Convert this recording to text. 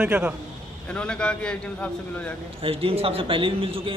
क्या कहा? इन्होंने कहा कि एसडीएम साहब से मिलो जाके। एसडीएम साहब से पहले भी मिल चुके हैं।